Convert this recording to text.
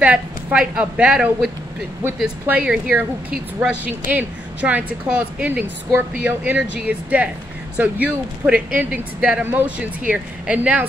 Fight a battle with this player here who keeps rushing in, trying to cause endings. Scorpio energy is death. So you put an ending to that emotions here. And now